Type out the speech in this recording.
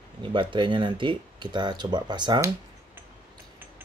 Ini baterainya nanti kita coba pasang.